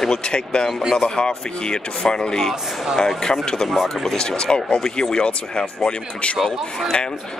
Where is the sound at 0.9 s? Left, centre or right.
Centre.